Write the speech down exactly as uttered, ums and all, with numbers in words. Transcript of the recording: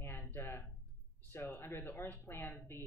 And uh, so under the orange plan, the